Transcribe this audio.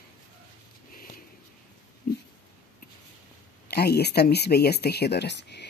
Ahí están mis bellas tejedoras.